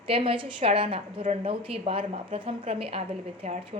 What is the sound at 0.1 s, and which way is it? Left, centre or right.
A woman's voice, right.